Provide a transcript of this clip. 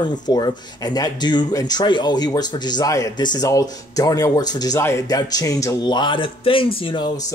For him, and that dude and Trey, oh, he works for Josiah. This is all Darnell works for Josiah. That changed a lot of things, you know.